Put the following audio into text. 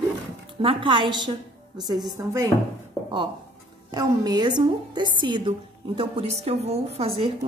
Na caixa, vocês estão vendo? Ó, é o mesmo tecido. Então, por isso que eu vou fazer com